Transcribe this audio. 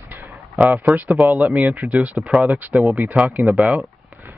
First of all, let me introduce the products that we'll be talking about.